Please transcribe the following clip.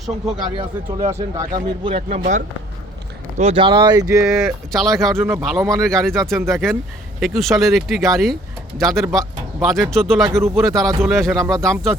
অসংখ্য গাড়ি আছে, চলে আসেন ঢাকা মিরপুর 1 নাম্বার। তো যারা এই যে চালায় খাওয়ার জন্য ভালো মানের গাড়ি চাচ্ছেন, দেখেন 21 সালের একটি গাড়ি, যাদের বাজেট 14 লাখের উপরে তারা চলে আসেন। আমরা দাম চাচ্ছি।